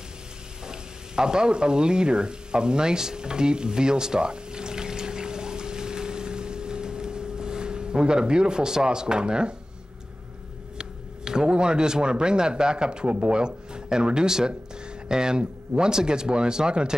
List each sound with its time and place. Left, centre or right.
0.7 s frying: right
10.8 s a sound: right
11.5 s speech: right
13.0 s speech: right
13.3 s speech: right